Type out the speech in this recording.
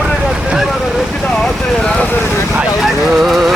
ஐயோ.